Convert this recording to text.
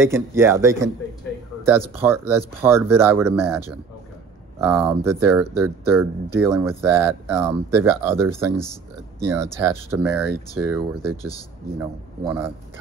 They can, yeah, they can. They take her. That's part of it, I would imagine. Okay. That they're dealing with that. They've got other things, you know, attached to Mary too, where they just, you know, want to.